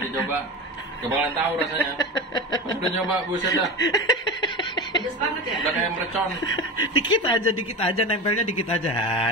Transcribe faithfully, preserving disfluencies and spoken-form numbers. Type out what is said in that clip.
Dicoba, gak bakalan tahu rasanya. Pas udah nyoba, buset dah. Pedes banget ya? Udah kayak mercon. Dikit aja, dikit aja, nempelnya dikit aja.